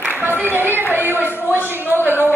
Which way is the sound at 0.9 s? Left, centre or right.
Right.